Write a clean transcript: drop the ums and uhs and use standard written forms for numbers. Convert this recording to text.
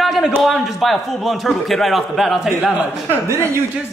Not going to go out and just buy a full-blown turbo kit right off the bat, I'll tell you that much. Didn't you just